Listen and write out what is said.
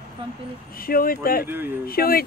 From Philippines. Show it. What do you do? You Show it.